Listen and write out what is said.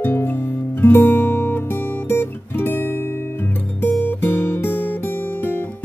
(no speech)